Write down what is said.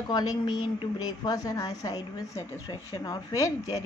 Calling me in to breakfast and I sighed with satisfaction. और फिर Jerry.